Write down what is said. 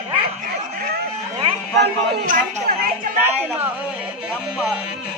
Con bố ăn chai lắm ơi, lắm mà.